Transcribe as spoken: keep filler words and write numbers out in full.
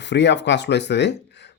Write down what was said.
Free of కాస్ట్లో ఇస్తుంది.